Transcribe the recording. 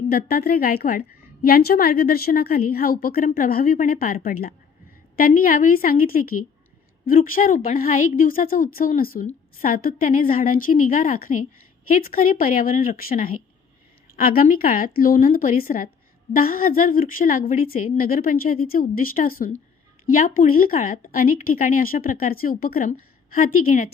दत्तात्रय गायकवाड यांच्या मार्गदर्शनाखाली हा उपक्रम प्रभावीपणे पार पडला. त्यांनी यावेळी सांगितले की, वृक्षारोपण हा एक दिवसाचा उत्सव नसून सातत्याने झाडांची निगा राखणे हेच खरे पर्यावरण रक्षण आहे. आगामी काळात लोणंद परिसरात 10,000 वृक्ष लागवडीचे नगरपंचायतीचे उद्दिष्ट असून यापुढील काळात अनेक ठिकाणी अशा प्रकारचे उपक्रम हाती घेण्यात.